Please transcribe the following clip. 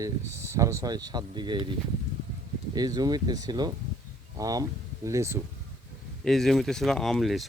6.5-7 বিঘা area. এই জমিতে ছিল আম, লিচু। এই জমিতে ছিল আম, লিচু।